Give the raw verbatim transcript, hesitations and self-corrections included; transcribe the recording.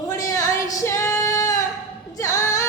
ওরে আইসা। যা।